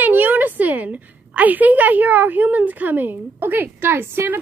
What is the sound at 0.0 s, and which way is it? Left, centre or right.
A woman's voice, right.